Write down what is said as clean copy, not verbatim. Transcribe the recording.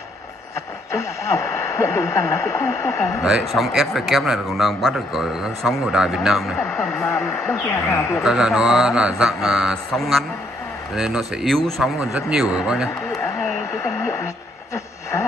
Các nhà khoa học nhận định rằng là cũng không thua kém. Đấy, sóng SW này còn đang bắt được ở sóng của đài Việt Nam này. Cái là nó là dạng sóng ngắn nên nó sẽ yếu sóng hơn rất nhiều rồi các bác nhé. Hay cái danh hiệu này.